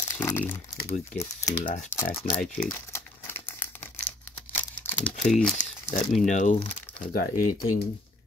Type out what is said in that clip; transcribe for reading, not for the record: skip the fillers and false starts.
See if we get some last pack magic. And please let me know if I got anything.